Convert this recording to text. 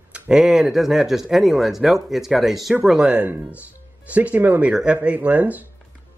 And it doesn't have just any lens. Nope, it's got a super lens. 60mm f8 lens.